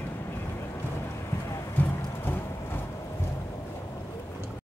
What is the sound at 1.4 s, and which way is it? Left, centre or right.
Music, left.